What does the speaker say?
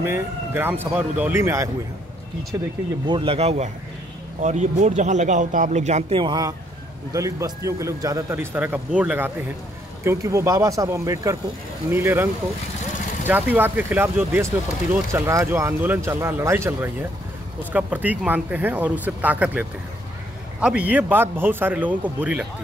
में ग्राम सभा रुदौली में आए हुए हैं। पीछे देखिए ये बोर्ड लगा हुआ है और ये बोर्ड जहाँ लगा होता है आप लोग जानते हैं वहाँ दलित बस्तियों के लोग ज़्यादातर इस तरह का बोर्ड लगाते हैं, क्योंकि वो बाबा साहब अम्बेडकर को, नीले रंग को, जातिवाद के खिलाफ जो देश में प्रतिरोध चल रहा है, जो आंदोलन चल रहा है, लड़ाई चल रही है, उसका प्रतीक मानते हैं और उससे ताकत लेते हैं। अब ये बात बहुत सारे लोगों को बुरी लगती है।